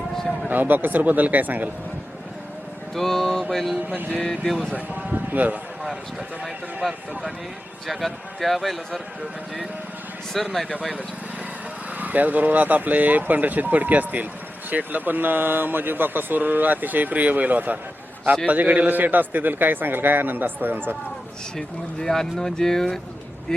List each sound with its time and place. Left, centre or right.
0.4 s speech: right
2.9 s speech: centre
3.8 s speech: right
4.2 s speech: centre
4.7 s speech: right
7.9 s speech: centre
10.3 s speech: centre
11.9 s speech: right
22.0 s speech: centre